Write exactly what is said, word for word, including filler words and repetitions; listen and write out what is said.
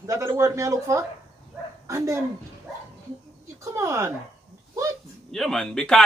That the word me I look for? And then, you come on. What? Yeah, man, because